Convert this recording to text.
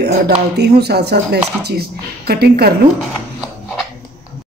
डालती हूँ, साथ साथ मैं इसकी चीज़ कटिंग कर लूँ।